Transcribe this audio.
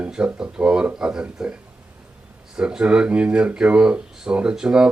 च्या तत्वावर आधारित आहे. स्ट्रक्चरल इंजिनियर केवळ संरचना.